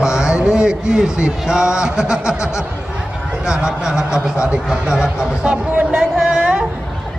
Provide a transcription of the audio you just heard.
หมายเลข 20ครับ น่ารักน่ารักตามภาษาเด็กครับน่ารักตามภาษาเด็ก ขอบคุณนะคะ